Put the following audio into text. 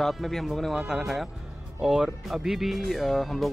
रात में भी हम लोगों ने वहाँ खाना खाया और अभी भी हम लोग।